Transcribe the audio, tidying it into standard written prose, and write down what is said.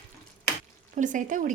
పులుసు అయితే.